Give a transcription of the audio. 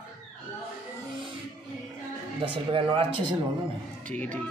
10 रुपये का नोट अच्छे से लो ना। ठीक है, ठीक है।